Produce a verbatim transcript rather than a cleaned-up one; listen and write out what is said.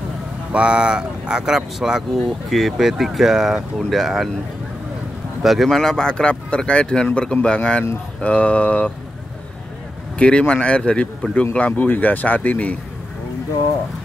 Pak Akrab selaku G P tiga Undaan, bagaimana Pak Akrab terkait dengan perkembangan eh, kiriman air dari Bendung Klambu hingga saat ini? Untuk